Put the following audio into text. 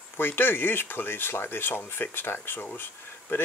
We do use pulleys like this on fixed axles, but